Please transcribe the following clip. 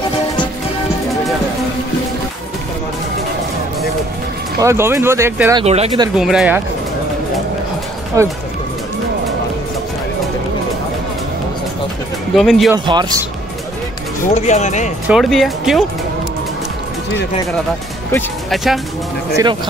और गोविंद वो देख तेरा घोड़ा किधर घूम रहा है यार। और गोविंद your horse छोड़ दिया मैंने। छोड़ दिया क्यों? कुछ नहीं, नखरे कर रहा था। कुछ अच्छा सिर्फ।